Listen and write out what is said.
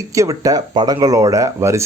விட்ட படங்களோட வரிசை.